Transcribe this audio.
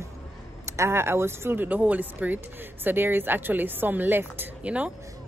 I was filled with the Holy Spirit, so there is actually some left, you know.